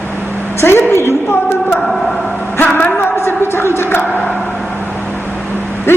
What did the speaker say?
Saya pergi jumpa tuan-tuan. Hak mana saya pergi cari cakap. Jadi